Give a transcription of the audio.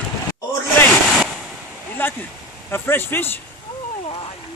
You like a fresh fish?